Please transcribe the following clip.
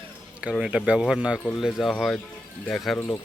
কারণ এটা ব্যবহার না করলে যা হয় দেখারও লোক।